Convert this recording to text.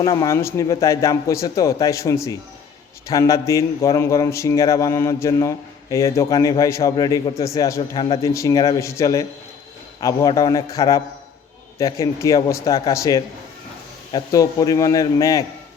না মানুষ নিবে তাই দাম কইছে তো, তাই শুনছি। ঠান্ডার দিন গরম গরম সিঙ্গারা বানানোর জন্য এই দোকানি ভাই সব রেডি করতেছে। আসলে ঠান্ডার দিন সিঙ্গারা বেশি চলে। আবহাওয়াটা অনেক খারাপ, দেখেন কি অবস্থা আকাশের, এত পরিমাণের মেঘ।